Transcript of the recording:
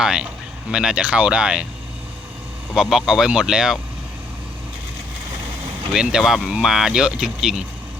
ไม่น่าจะเข้าได้ เพราะว่าบล็อกเอาไว้หมดแล้ว เว้นแต่ว่ามาเยอะจริงๆ